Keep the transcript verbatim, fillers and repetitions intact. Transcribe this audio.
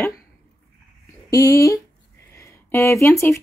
I więcej.